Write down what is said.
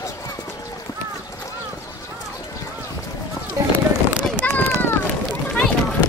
はい。